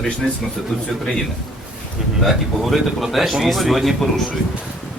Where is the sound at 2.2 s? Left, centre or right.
Centre.